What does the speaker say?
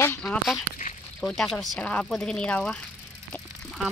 वहाँ पर छोटा सा बच्चा आपको दिख नहीं रहा होगा। वहाँ।